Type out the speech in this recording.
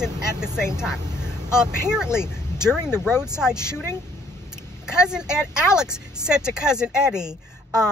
At the same time. Apparently, during the roadside shooting, Cousin Ed Alex said to Cousin Eddie,